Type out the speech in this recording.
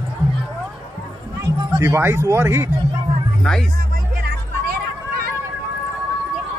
Device overheat, nice.